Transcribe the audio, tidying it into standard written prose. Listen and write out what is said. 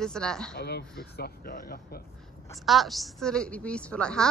Isn't it? I love the stuff going up it. It's absolutely beautiful. Like, how